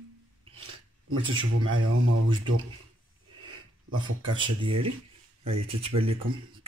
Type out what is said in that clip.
كما تشوفوا معايا هما وجدوا la focaccia ديالي، هاهي تتبان لكم.